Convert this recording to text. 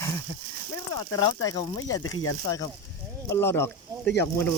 ไม่รอแต่เร้าใจครับ ไม่ใหญ่แต่ขยันซอยครับ มันรอดอกแต่อยากมวน